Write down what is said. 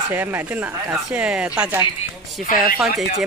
钱买定了，感谢大家喜欢芳姐节。